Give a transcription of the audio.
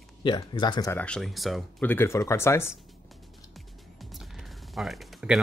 Yeah, exact same size actually. So really good photocard size. All right, again,